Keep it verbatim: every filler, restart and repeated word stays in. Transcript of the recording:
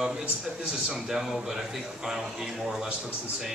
Um, it's, this is some demo, but I think the final game more or less looks the same.